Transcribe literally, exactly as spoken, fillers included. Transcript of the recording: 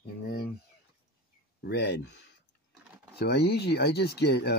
And then red. So I usually, I just get, uh,